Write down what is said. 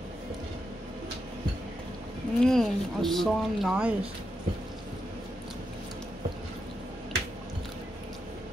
It's so nice.